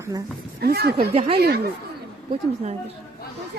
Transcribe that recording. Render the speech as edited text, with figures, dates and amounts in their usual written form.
Не слухай, вдягай любу, потім знайдеш.